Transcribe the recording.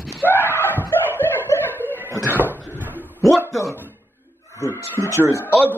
What the? The teacher is ugly.